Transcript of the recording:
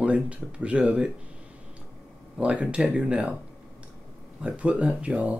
In to preserve it. But I can tell you now, I put that jar.